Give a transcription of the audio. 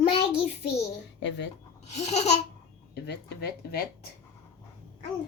Maggie. Evet. Evet. Anne.